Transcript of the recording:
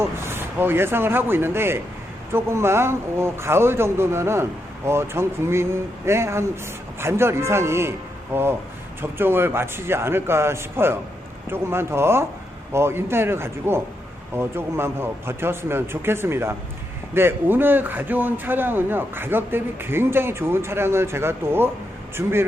예상을 하고 있는데 조금만 가을 정도면은 전 국민의 한 반절 이상이 접종을 마치지 않을까 싶어요. 조금만 더 인내를 가지고 조금만 더 버텼으면 좋겠습니다. 네, 오늘 가져온 차량은요, 가격 대비 굉장히 좋은 차량을 제가 또 준비를